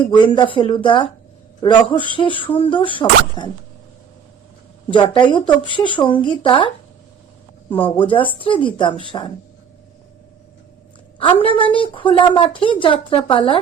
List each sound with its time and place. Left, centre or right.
0.0 s a woman's voice: left
4.9 s a woman's voice: centre
11.2 s a woman's voice: left